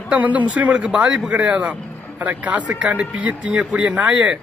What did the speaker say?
சட்டம் வந்து முஸ்லிம்களுக்கு பாதிப்பு கிடையாதான். அட காசுக்காண்டி பிய தீங்கக்கூடிய நாயே.